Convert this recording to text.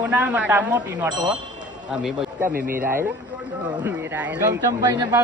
ના મટા મોટી નોટો. અમે બધા મેં મેરા આયેલા. ગૌતમભાઈ ને.